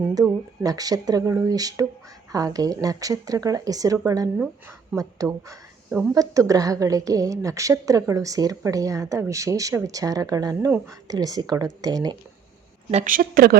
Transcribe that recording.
ಇಂದು ನಕ್ಷತ್ರಗಳು ಎಷ್ಟು, ಹಾಗೆ ನಕ್ಷತ್ರಗಳ ಹೆಸರುಗಳನ್ನು ಮತ್ತು 9 ಗ್ರಹಗಳಿಗೆ ನಕ್ಷತ್ರಗಳು ಸೇರ್ಪಡೆಯಾದ ವಿಶೇಷ ವಿಚಾರಗಳನ್ನು ತಿಳಿಸಿಕೊಡುತ್ತೇನೆ. ನಕ್ಷತ್ರಗಳು.